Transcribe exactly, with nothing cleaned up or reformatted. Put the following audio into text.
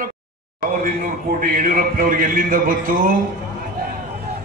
ಸಾವಿರದ ಇನ್ನೂರು ಕೋಟಿ ಯಡಿಯೂರಪ್ಪನವ್ರಿಗೆ ಎಲ್ಲಿಂದ ಬಂತು?